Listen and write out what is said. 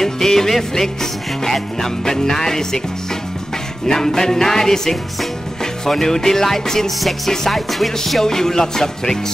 TV flicks at number 96. Number 96. For new delights in sexy sights, we'll show you lots of tricks.